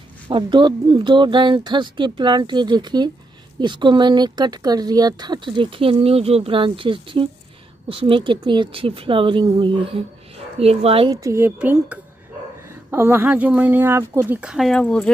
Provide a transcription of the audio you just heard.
और दो डायंथस के प्लांट, ये देखिए, इसको मैंने कट कर दिया था, तो देखिए न्यू जो ब्रांचेस थी उसमें कितनी अच्छी फ्लावरिंग हुई है। ये वाइट, ये पिंक, और वहाँ जो मैंने आपको दिखाया वो